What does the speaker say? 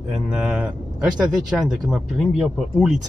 În ăștia 10 ani de când mă plimb eu pe ulița